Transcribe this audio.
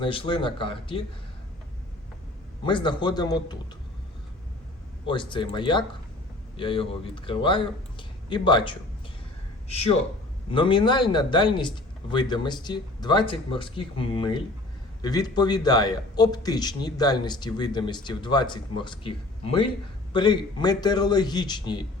Знайшли на карті, ми знаходимо тут. Ось цей маяк, я його відкриваю і бачу, що номінальна дальність видимості 20 морських миль відповідає оптичній дальності видимості в 20 морських миль при метеорологічній.